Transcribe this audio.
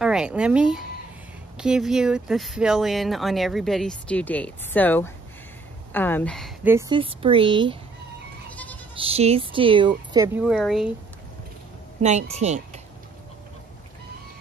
All right, let me give you the fill-in on everybody's due dates. So this is Bree. She's due February 19th.